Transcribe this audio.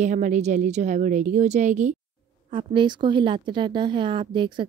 ये हमारी जेली जो है वो रेडी हो जाएगी। आपने इसको हिलाते रहना है। आप देख सकते।